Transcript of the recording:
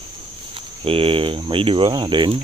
Thì mấy đứa đến.